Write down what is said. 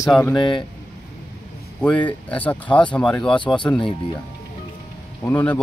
साहब ने कोई ऐसा खास हमारे को आश्वासन नहीं दिया। उन्होंने।